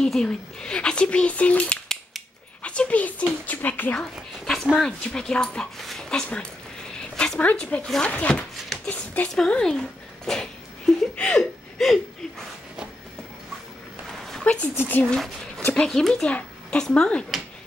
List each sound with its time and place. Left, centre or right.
0.0 s speech: centre; by 3.9 s left
4.7 s speech: centre
7.8 s speech: centre
8.1 s speech: centre
9.3 s speech: centre
14.4 s speech: centre
14.8 s speech: left
15.1 s speech: centre